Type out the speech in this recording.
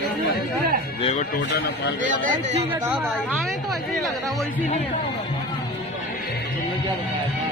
देखो टोटा नेपाल का। हाँ, तो ऐसे ही लग रहा है वो, इसीलिए। तुमने क्या बताया?